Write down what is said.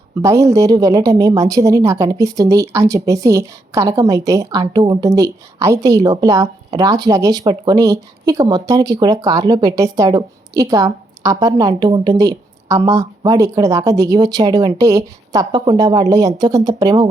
బయలుదేరి వెళ్ళటమే మంచిదని నాకు అనిపిస్తుంది అని చెప్పేసి కనకమైతే అంటూ ఉంటుంది. అయితే ఈ లోపల రాజ్ లగేజ్ పట్టుకొని ఇక మొత్తానికి కూడా కారులో పెట్టేస్తాడు. ఇక అపర్ణ అంటూ ఉంటుంది, అమ్మా వాడు ఇక్కడ దాకా దిగి వచ్చాడు అంటే తప్పకుండా వాడిలో ఎంతో కొంత ప్రేమ.